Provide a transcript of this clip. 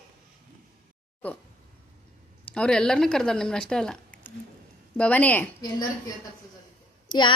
ಅವ್ರು ಎಲ್ಲರನ್ನೂ ಕರ್ದಾರ, ನಿಮ್ಮನ್ನ ಅಷ್ಟೇ ಅಲ್ಲ. ಭವಾನಿ. ಎಲ್ಲರೂ ಕೇಳ್ತಾರೆ. ಯಾ.